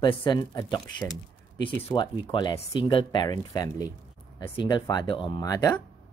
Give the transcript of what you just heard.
Person adoption. This is what we call as single parent family. A single father or mother.